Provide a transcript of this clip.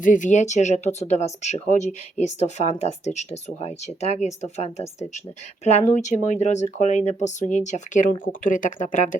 Wy wiecie, że to, co do Was przychodzi, jest to fantastyczne, słuchajcie, tak? Jest to fantastyczne. Planujcie, moi drodzy, kolejne posunięcia w kierunku, który tak naprawdę